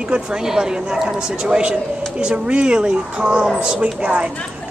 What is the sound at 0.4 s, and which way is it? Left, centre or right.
A man's voice, centre.